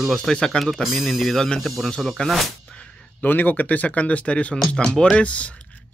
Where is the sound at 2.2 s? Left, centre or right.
Centre.